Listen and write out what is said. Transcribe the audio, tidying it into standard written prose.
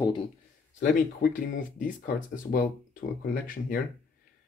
Total. So let me quickly move these cards as well to a collection here.